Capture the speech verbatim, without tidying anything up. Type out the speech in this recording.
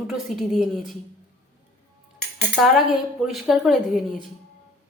দুটো সিটি দিয়ে নিয়েছি, আর তার আগে পরিষ্কার করে ধুয়ে নিয়েছি।